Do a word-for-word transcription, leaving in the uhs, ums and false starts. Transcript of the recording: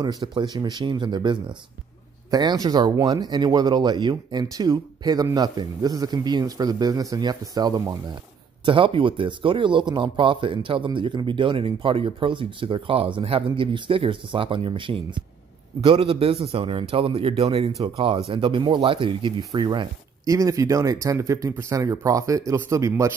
Owners to place your machines in their business? The answers are one, anywhere that'll let you, and two, pay them nothing. This is a convenience for the business and you have to sell them on that. To help you with this, go to your local nonprofit and tell them that you're gonna be donating part of your proceeds to their cause and have them give you stickers to slap on your machines. Go to the business owner and tell them that you're donating to a cause, and they'll be more likely to give you free rent. Even if you donate ten to fifteen percent of your profit, it'll still be much